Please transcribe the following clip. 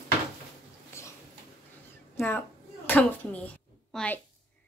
Now, come with me. What?